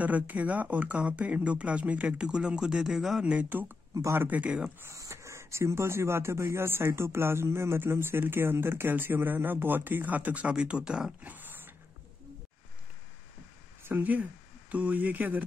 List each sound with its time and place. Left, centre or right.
0.0 s speech: right; by 3.3 s centre
3.4 s speech: right
4.5 s speech: centre
4.8 s speech: right
10.5 s speech: centre
11.2 s dog: right
13.8 s speech: right